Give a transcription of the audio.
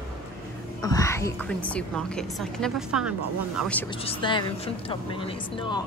Oh, I hate coming to supermarkets. I can never find what I want. I wish it was just there in front of me and it's not.